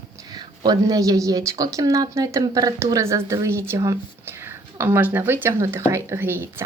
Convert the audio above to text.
Одне яєчко кімнатної температури, заздалегідь його можна витягнути, хай гріється.